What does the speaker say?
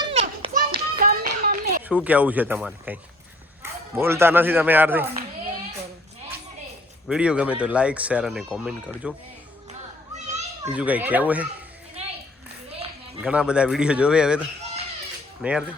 શું કહેવું છે તમારે? કંઈ બોલતા નથી તમે આરતી. વિડીયો ગમે તો લાઈક, શેર અને કોમેન્ટ કરજો. બીજું કંઈ કહેવું છે? ઘણા બધા વિડીયો જોવે હવે તો, નહીં આરતી?